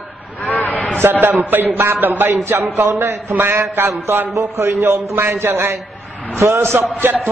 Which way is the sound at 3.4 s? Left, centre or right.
Right.